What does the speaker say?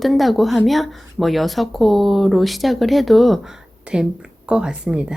뜬다고 하면 뭐 6코로 시작을 해도 될 것 같습니다.